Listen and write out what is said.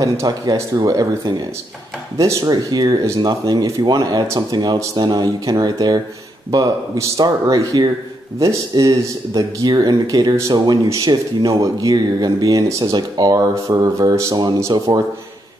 Ahead and talk you guys through what everything is. This right here is nothing. If you want to add something else, then you can right there. But we start right here. This is the gear indicator, so when you shift, you know what gear you're going to be in. It says like R for reverse, so on and so forth.